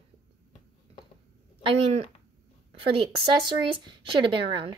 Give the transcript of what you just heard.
I mean, for the accessories, should have been around.